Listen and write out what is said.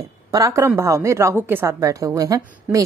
पराक्रम भाव में राहु के साथ बैठे हुए हैं मेष।